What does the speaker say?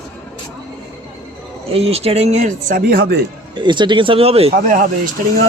এই স্টিয়ারিং এর চাবি হবে। স্টার্টিং এর চাবি হবে? হবে, হবে, স্টিয়ারিং।